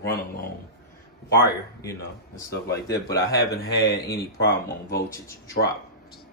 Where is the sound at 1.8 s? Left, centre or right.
Centre.